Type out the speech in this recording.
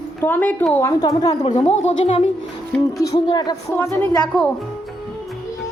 Tomato, আমি tomato আনতে বলেছি। মৌ, তোর জন্য আমি কি সুন্দর একটা, তোমার জন্য দেখো।